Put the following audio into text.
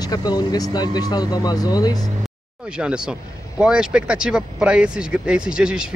Pela Universidade do Estado do Amazonas. Janderson, qual é a expectativa para esses dias de desfile?